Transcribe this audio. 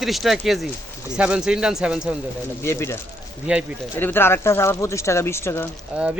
30 টাকা KG, 7 Indian 77 যেটা। ভিআইপিটা। ভিআইপিটা। এর ভিতরে আরেকটা আছে আবার 25 টাকা, 20 টাকা।